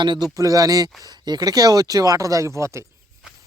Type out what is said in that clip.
కానీ దుప్పులు కానీ ఇక్కడికే వచ్చి వాటర్ తాగిపోతాయి.